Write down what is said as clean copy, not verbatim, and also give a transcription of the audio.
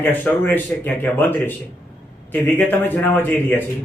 ક્યાં શરૂ રહેશે, ક્યાં ક્યાં બંધ રહેશે, તે વિગત અમે જણાવવા જઈ રહ્યા છીએ.